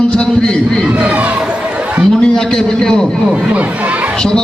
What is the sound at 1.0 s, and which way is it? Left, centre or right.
Speech, right.